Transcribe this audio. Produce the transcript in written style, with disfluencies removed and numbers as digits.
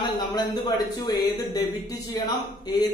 നമ്മൾ എന്ത് പഠിച്ചു? ഏത് ഡെബിറ്റ് ചെയ്യണം, ഏത്